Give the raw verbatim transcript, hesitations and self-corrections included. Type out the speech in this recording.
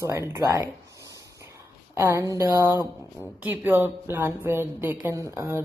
Soil dry, and uh, keep your plant where they can uh,